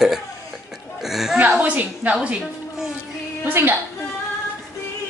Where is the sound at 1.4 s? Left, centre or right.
Centre.